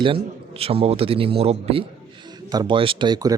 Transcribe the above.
সম্ভবত তিনি মুরব্বী, তার বয়সটা একুরেট।